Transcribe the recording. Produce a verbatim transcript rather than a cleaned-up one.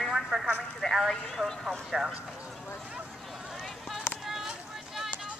Everyone for coming to the L I U Post Home Show.